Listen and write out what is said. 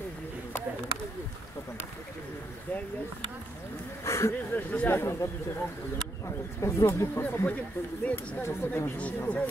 Потім ми скажемо, хто найбільше.